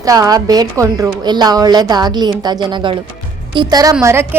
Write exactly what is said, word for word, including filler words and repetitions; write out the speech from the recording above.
ಬೇಡ್ಕೊಂಡ್ರು, ಎಲ್ಲ ಒಳ್ಳೇದಾಗ್ಲಿ ಅಂತ ಜನಗಳು. ಈ ತರ ಮರಕ್ಕೆ.